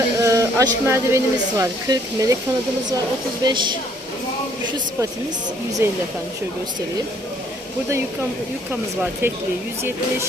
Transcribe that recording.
Aşk merdivenimiz var 40, melek kanadımız var 35. Şu spatimiz 150 efendim, şöyle göstereyim. Burada yukamız var tekli 170.